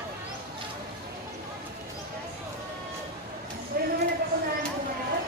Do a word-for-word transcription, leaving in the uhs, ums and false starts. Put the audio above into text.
May mga nabakunahan po kayo?